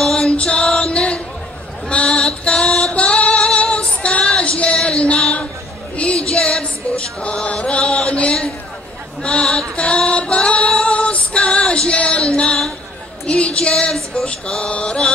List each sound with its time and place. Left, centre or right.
0.0 s music: centre
1.9 s female singing: left
5.9 s music: left
6.6 s chant: left
9.2 s a sound: centre
9.8 s female singing: left
13.3 s a sound: left
14.2 s mantra: left